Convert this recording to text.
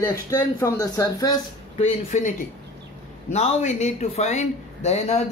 Extend from the surface to infinity. Now we need to find the energy.